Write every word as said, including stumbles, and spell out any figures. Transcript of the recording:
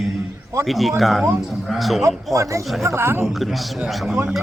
พิธีการส่งพ่อทองใสทับถนนขึ้นสู่สวรรค์นะครับ